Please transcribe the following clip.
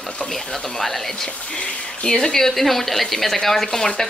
No comía, no tomaba la leche. Y eso que yo tenía mucha leche y me sacaba así como ahorita.